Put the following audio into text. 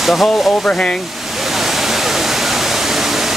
The whole overhang.